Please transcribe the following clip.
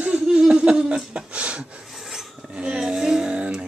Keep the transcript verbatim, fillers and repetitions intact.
And